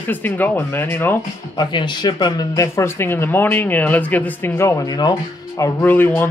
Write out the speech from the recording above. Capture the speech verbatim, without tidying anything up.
This thing going, man, you know. I can ship them in the first thing in the morning, and let's get this thing going, you know. I really want.